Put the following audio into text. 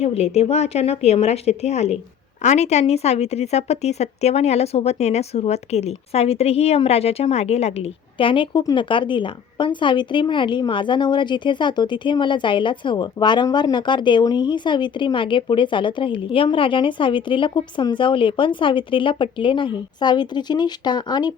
ठेवले तेव्हा अचानक यमराज तेथे आले आणि त्यांनी सावित्रीचा पती सत्यवान याला सोबत नेण्यास सुरुवात केली. सावित्री ही यमराजाच्या मागे लागली. त्याने खूप नकार दिला, पण सावित्री म्हणाली, माझा नवरा जिथे जातो तिथे मला जायलाच हवं. वारंवार नकार देऊनही सावित्री मागे पुढे चालत राहिली. यमराजाने सावित्रीला खूप समजावले, पण सावित्रीला पटले नाही. सावित्रीची निष्ठा आणि